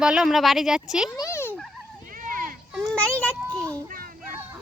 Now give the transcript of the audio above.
বলো আমরা বাড়ি যাচ্ছি। আমি বাড়ি যাচ্ছি।